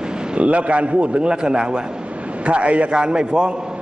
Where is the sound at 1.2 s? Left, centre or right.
Right.